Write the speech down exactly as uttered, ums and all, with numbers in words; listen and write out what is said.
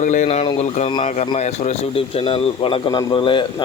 நண்பர்களே, நான் உங்கள் Karuna, Karuna express YouTube channel. வணக்கம் நண்பர்களே.